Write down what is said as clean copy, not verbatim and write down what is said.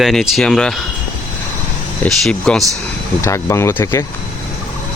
বিদায় নিচ্ছি আমরা এই শিবগঞ্জ ডাক বাংলো থেকে।